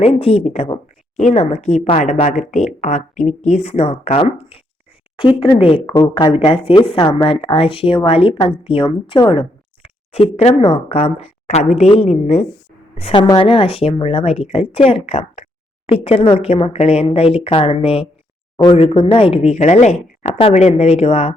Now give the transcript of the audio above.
ജീവിതവും. ഇനി നമുക്ക് ഈ പാഠഭാഗത്തെ ആക്ടിവിറ്റീസ് നോക്കാം. ചിത്ര ദേഖോ, കവിത സേ സമാൻ ആശയവാലി പങ്ക്തിയും ചോടും. ചിത്രം നോക്കാം, കവിതയിൽ നിന്ന് സമാന ആശയമുള്ള വരികൾ ചേർക്കാം. പിക്ചർ നോക്കിയ മക്കളെ, എന്താ ഇതിൽ കാണുന്നേ? ഒഴുകുന്ന അരുവികളല്ലേ? അപ്പൊ അവിടെ എന്താ വരുക?